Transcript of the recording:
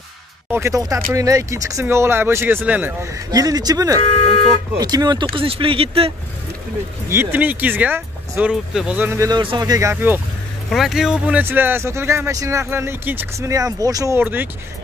Aka, to'xtab turinglar, ikkinchi qismga olay boshiga sizlarni. Yili nechi buni? 19. 2019 nechi pulga ketdi? 7200 ga. Zo'r bo'pti. Bozorni beraversin aka, gap yo'q. Hurmatli obunachilar, sotilgan mashina narxlarini ikkinchi qismini ham boshlab yubordik.